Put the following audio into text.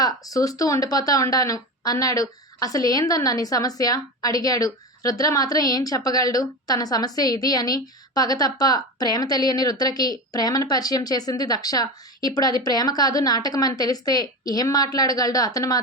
చూస్తూ ఉండిపోతా ఉండాను అన్నాడు. అసలు ఏందన్నా నీ సమస్య అడిగాడు. రుద్ర మాత్రం ఏం చెప్పగలడు తన సమస్య ఇది అని. పగ తప్ప ప్రేమ తెలియని రుద్రకి ప్రేమను పరిచయం చేసింది దక్ష. ఇప్పుడు అది ప్రేమ కాదు నాటకం అని తెలిస్తే ఏం మాట్లాడగలడు అతను.